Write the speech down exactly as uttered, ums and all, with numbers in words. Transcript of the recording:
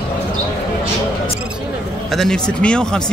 هذا ب ستمية وخمسين.